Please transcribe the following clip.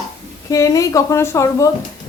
খেয়ে নেই, কখনো শরবত।